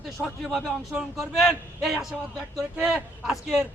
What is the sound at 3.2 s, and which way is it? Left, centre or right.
Speech, centre.